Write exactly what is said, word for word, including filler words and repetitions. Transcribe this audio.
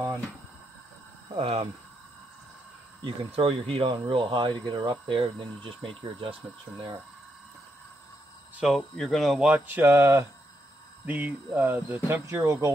On, um, you can throw your heat on real high to get her up there, and then you just make your adjustments from there. So you're gonna watch uh, the, uh, the temperature will go